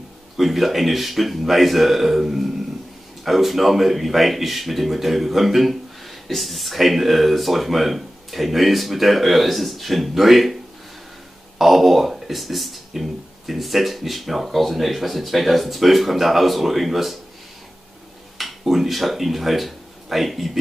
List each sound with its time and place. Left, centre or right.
0.4 s speech: centre
18.6 s speech: centre